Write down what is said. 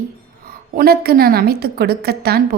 உனக்கு நான் அமைத்துக் கொடுக்கத்தான்.